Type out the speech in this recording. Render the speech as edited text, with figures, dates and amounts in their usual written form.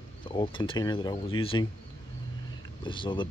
The old container that I was using. This is all the